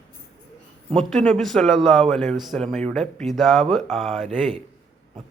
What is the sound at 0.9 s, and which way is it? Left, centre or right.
A man's voice, centre.